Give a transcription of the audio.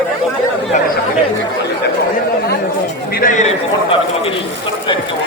সাথে সাথে বিদায়ের এই মুহূর্তে আমি তোমাকে ছোট্ট একটা।